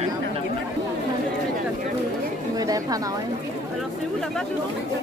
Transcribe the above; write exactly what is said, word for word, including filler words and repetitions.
Người đẹp Hà Nội.